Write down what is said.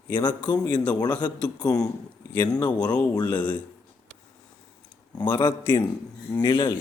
எனக்கும் இந்த உலகத்துக்கும் என்ன உறவு உள்ளது? மரத்தின் நிழல்.